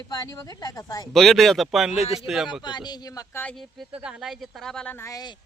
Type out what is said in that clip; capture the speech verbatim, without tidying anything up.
पाणी बघितलं कसं आहे? बघितलं आता पाणी लय दिसतंय या हा, ही बघा मकाचं. पाणी, ही मका, ही पीक घालाय जित्राबाला नाही.